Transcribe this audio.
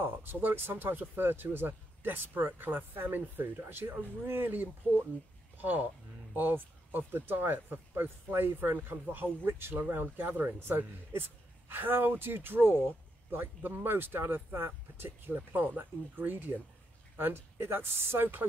Although it's sometimes referred to as a desperate kind of famine food, actually a really important part of the diet for both flavour and kind of the whole ritual around gathering. So it's how do you draw like the most out of that particular plant, that ingredient? And that's so close.